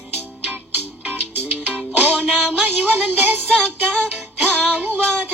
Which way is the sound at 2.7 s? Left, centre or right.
Right.